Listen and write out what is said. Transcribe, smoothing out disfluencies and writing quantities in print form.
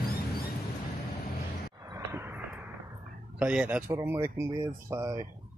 So yeah, that's what I'm working with. So.